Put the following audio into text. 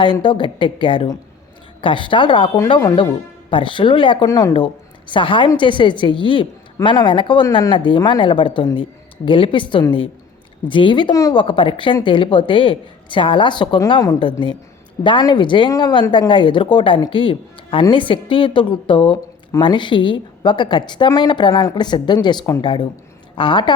సహాయంతో గట్టెక్కారు. కష్టాలు రాకుండా ఉండవు, పరీక్షలు లేకుండా ఉండవు. సహాయం చేసే చెయ్యి మన వెనక ఉందన్న ధీమా నిలబడుతుంది, గెలిపిస్తుంది. జీవితం ఒక పరీక్షను తేలిపోతే చాలా సుఖంగా ఉంటుంది. దాన్ని విజయవంతంగా ఎదుర్కోవటానికి అన్ని శక్తియుతులతో మనిషి ఒక ఖచ్చితమైన ప్రణాళికను సిద్ధం చేసుకుంటాడు. ఆట.